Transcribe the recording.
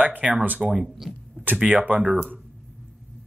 That camera is going to be up under